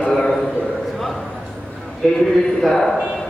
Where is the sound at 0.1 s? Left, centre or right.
Centre.